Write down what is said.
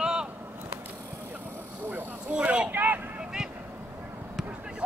そうよ。そうよ。